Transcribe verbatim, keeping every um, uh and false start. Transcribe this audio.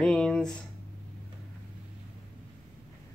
Greens.